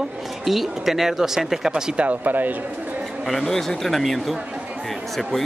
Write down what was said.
Y tener docentes capacitados para ello. Hablando de ese entrenamiento, ¿se puede